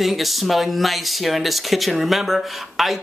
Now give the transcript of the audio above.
Is smelling nice here in this kitchen. Remember, I